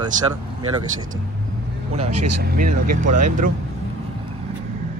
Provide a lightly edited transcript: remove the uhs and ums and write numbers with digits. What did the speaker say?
Atardecer, mirá lo que es esto. Una belleza, miren lo que es por adentro.